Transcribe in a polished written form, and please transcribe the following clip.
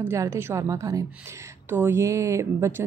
जा रहे थे शवारमा खाने, तो ये बच्चों।